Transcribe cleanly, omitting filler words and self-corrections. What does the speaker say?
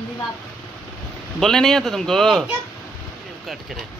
बोलने नहीं आता तुमको? काट के रे।